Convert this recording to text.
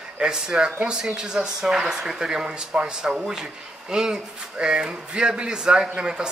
Essa conscientização da Secretaria Municipal em Saúde em viabilizar a implementação.